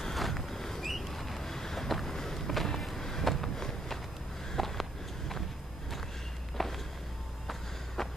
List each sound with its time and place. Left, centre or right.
0.0 s boat: centre
4.6 s a sound: centre
6.6 s walk: centre